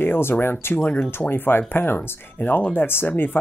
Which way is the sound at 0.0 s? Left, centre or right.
Left.